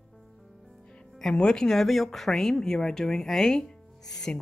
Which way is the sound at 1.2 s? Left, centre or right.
Centre.